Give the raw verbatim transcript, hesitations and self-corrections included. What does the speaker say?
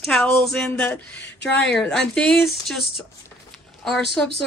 Towels in the dryer. And these just are so